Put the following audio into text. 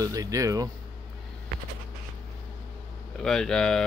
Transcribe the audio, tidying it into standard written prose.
That they do. But